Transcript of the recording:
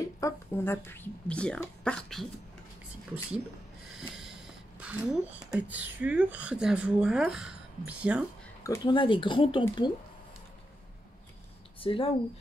Hop, on appuie bien partout, si possible, pour être sûr d'avoir bien, quand on a des grands tampons, c'est là où...